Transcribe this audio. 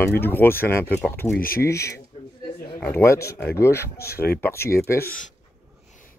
On a mis du gros sel un peu partout ici, à droite, à gauche, c'est les parties épaisses.